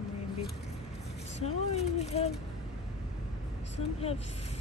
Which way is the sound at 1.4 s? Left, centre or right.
Left.